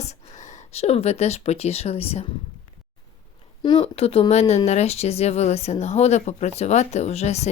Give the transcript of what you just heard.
Щоб ви теж потішилися. Ну, тут у мене нарешті з'явилася нагода попрацювати уже.